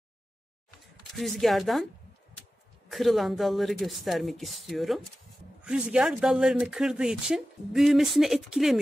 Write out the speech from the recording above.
Rüzgardan kırılan dalları göstermek istiyorum. Rüzgar dallarını kırdığı için büyümesini etkilemiyor.